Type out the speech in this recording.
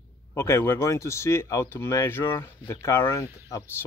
Okay, we're going to see how to measure the current